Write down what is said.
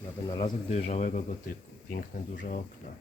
Na wynalazek dojrzałego gotyku, piękne duże okna.